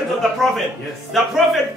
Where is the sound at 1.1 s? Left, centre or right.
Centre.